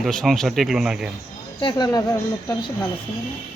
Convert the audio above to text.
তো সংসার টিকলো না কেন? দেখলাম না, লোকটা বেশি ভালো ছিল না।